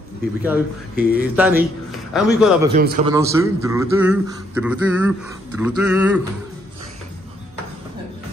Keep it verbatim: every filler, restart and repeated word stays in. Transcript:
Here we go. Here's Danny. And we've got other films coming on soon. Doodle-doo, doodle-doo, doodle-doo.